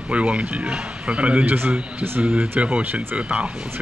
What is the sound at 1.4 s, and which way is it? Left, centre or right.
Speech, right.